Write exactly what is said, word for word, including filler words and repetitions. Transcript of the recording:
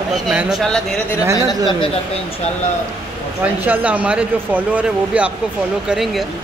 बस मेहनत, इंशाल्लाह धीरे धीरे मेहनत करते करते इंशाल्लाह। और इंशाल्लाह हमारे जो फॉलोअर है वो भी आपको फॉलो करेंगे।